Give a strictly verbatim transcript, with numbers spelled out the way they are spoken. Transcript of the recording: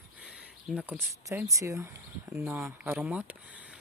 На консистенцію, на аромат.